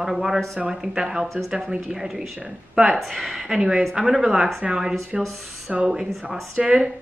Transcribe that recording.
Lot of water, so I think that helped. It was definitely dehydration. But anyways, I'm gonna relax now. I just feel so exhausted.